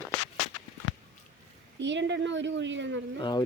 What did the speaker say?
ഈ രണ്ടെണ്ണം ഒരു കുഴിയിലാണ് നടന്നത്. ആ.